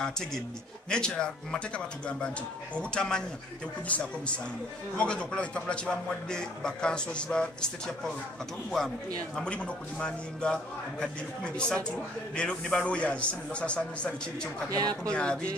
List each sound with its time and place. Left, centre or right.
0.0 s a man's voice: centre
14.7 s speech: right
15.0 s a man's voice: centre